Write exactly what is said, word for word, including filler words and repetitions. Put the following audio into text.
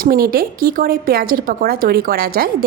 মিনিটে কি করে পেঁয়াজের পকোড়া তৈরি করা যায়।